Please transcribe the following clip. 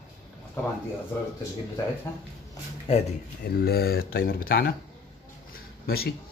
طبعا دي ازرار التشغيل بتاعتها. ادي ال timer بتاعنا ماشي.